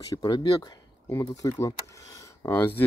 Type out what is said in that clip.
Общий пробег у мотоцикла. Здесь